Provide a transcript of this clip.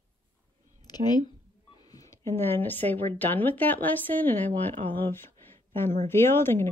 Okay, and then say we're done with that lesson and I want all of them revealed. I'm going to